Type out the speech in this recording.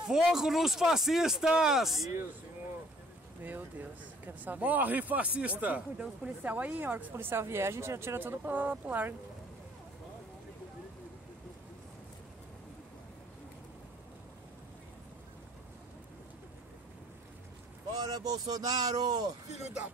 Fogo nos fascistas! Meu Deus, quero só ver. Morre, fascista! Cuidando dos policial aí, a hora que os policial vier, a gente já tira tudo pro largo. Bora, Bolsonaro! Filho da